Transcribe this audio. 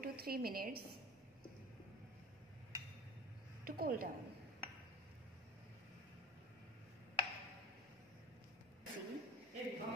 To 3 minutes to cool down. See.